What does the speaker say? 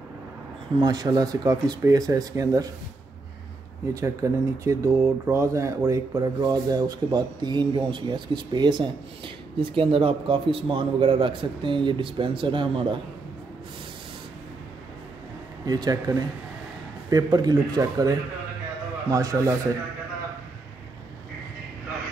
माशाल्लाह से काफ़ी स्पेस है इसके अंदर। ये चेक करें, नीचे दो ड्रॉज हैं और एक बड़ा ड्रॉज है, उसके बाद तीन जो सी है इसकी स्पेस है जिसके अंदर आप काफ़ी सामान वगैरह रख सकते हैं। ये डिस्पेंसर है हमारा, ये चेक करें, पेपर की लुक चेक करें माशाल्लाह से।